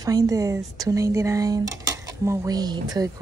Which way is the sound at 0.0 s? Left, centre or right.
Centre.